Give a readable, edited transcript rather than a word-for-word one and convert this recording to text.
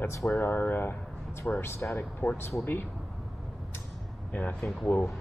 That's where our static ports will be. And I think we'll